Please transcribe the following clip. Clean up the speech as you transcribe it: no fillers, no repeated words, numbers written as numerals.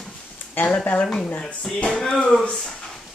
Ella Ballerina. Let's see your moves.